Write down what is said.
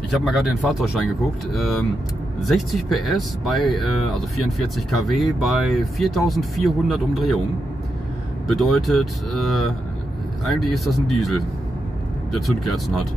Ich habe mal gerade den Fahrzeugschein geguckt. 60 PS bei, also 44 kW bei 4400 Umdrehungen. Bedeutet, eigentlich ist das ein Diesel, der Zündkerzen hat.